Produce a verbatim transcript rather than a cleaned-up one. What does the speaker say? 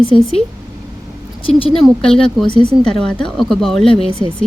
వేసేసి చిన్న చిన్న ముక్కలుగా కోసేసిన తర్వాత ఒక బౌల్లో వేసేసి.